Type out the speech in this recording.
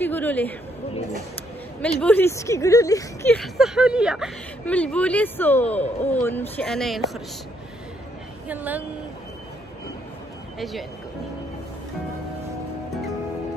كيقولوا لي من البوليس، كيقولوا لي كيصحوا ليا من البوليس ونمشي انايا نخرج. يلا اجي عندكم.